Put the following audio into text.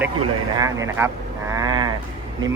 ล็กอยู่เลยนะฮะเนี่ยนะครับ นี่